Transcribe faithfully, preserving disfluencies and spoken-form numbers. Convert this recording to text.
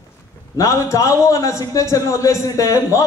నావి కావు అన్న సిగ్నేచర్ని వదిలేసింటే.